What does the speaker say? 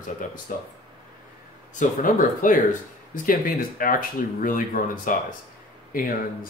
That type of stuff. So for number of players, this campaign has actually really grown in size. And